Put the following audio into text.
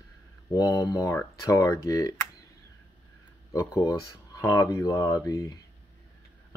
Walmart, Target, of course, Hobby Lobby.